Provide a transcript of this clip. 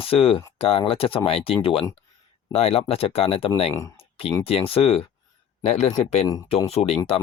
ซื่อกลางรัชสมัยจิงหยวน ได้รับราชการในตำแหน่งผิงเจียงซื่อ และเลื่อนขึ้นเป็นจงซูหลิงตาม